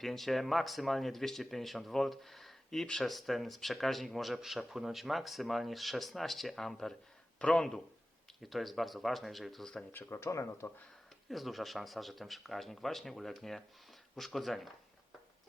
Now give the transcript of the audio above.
Napięcie maksymalnie 250 V i przez ten przekaźnik może przepłynąć maksymalnie 16 A prądu. I to jest bardzo ważne, jeżeli to zostanie przekroczone, no to jest duża szansa, że ten przekaźnik właśnie ulegnie uszkodzeniu.